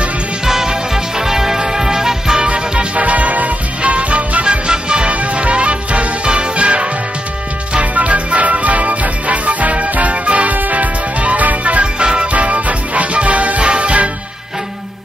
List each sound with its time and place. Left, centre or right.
0.5 s music: centre
2.4 s music: right
3.1 s music: right